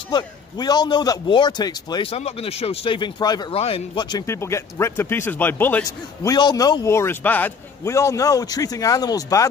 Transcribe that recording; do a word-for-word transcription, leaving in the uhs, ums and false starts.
Look, we all know that war takes place. I'm not going to show Saving Private Ryan watching people get ripped to pieces by bullets. We all know war is bad. We all know treating animals badly.